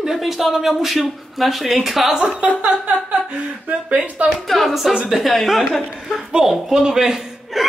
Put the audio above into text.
De repente tava na minha mochila, né? Cheguei em casa. De repente tava em casa essas ideias aí, né? Bom, quando vem...